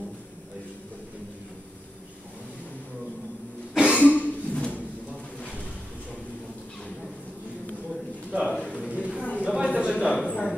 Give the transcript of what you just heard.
Так, давайте ми так.